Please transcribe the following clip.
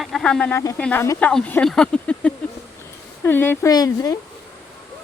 Kasama natin si Mami sa si Mami. Hindi pwede.